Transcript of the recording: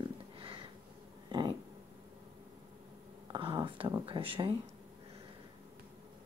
A half double crochet.